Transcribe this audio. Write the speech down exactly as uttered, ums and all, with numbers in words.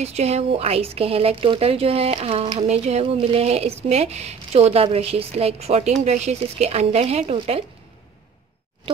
जो है वो आइज़ के हैं। लाइक टोटल जो है हमें जो है वो मिले हैं इसमें चौदह brushes, like fourteen brushes इसके अंदर हैं टोटल। तो।